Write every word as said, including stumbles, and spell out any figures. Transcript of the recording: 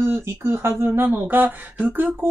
いくはずなのが、副